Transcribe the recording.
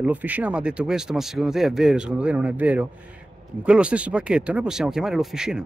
L'officina mi ha detto questo, ma secondo te è vero, secondo te non è vero? In quello stesso pacchetto noi possiamo chiamare l'officina.